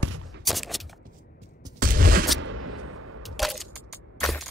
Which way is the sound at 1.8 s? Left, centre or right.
Right.